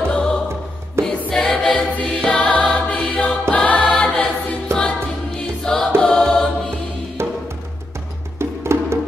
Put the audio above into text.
Misebenzi yami yobhalwa ezincwadini zobomi.